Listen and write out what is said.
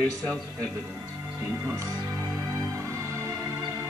They're self-evident in us.